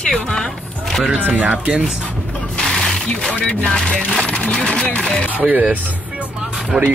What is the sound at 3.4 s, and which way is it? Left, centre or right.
Speech, left.